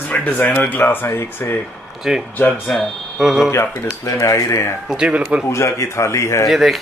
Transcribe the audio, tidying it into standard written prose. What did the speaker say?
इसमें designer glass हैं, एक से एक जी, जग्स हैं जो कि आपके डिस्प्ले में आ ही रहे हैं। जी बिल्कुल। पूजा की थाली है। ये देखिए।